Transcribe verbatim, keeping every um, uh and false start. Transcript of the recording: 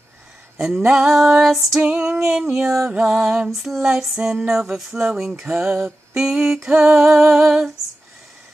And now resting in your arms, life's an overflowing cup, because.